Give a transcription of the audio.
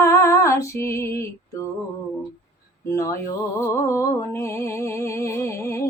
সিক্ত নয়নে।